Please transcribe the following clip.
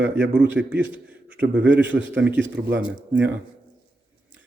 Я беру цей піст, щоб вирішилися там якісь проблеми. Ні.